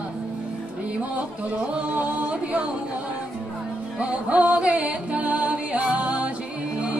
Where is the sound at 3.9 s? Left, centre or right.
Right.